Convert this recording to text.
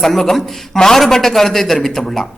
சண்முகம் மாறுபட்ட கருத்தை தெரிவித்துள்ளார்.